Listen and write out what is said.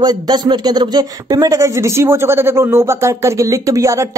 10 minute के अंदर मुझे payment guys receive हो चुका था। देख लो नोवा करके लिख के भी आ रहा।